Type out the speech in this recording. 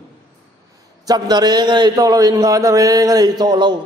Chakna reng a nei tawh lo, innghahna reng a nei tawh lo.